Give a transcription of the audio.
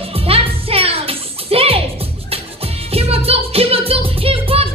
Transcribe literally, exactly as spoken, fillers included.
That sounds sick. Here I go, here I go, here I